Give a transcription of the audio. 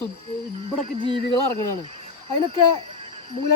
ഇവിടൊക്കെ ജീവികൾ ഇറങ്ങുന്നതാണ്. അതിനൊക്കെ മൂല.